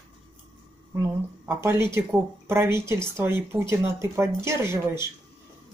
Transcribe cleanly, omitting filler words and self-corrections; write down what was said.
Ну, а политику правительства и Путина ты поддерживаешь?